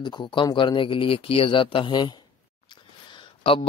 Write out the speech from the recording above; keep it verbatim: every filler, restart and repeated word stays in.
को कम करने के लिए किया जाता है। अब।